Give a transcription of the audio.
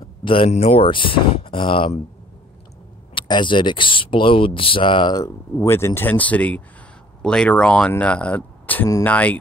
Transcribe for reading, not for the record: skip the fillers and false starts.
The north, as it explodes with intensity later on tonight.